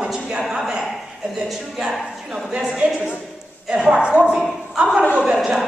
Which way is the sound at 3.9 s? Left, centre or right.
Right.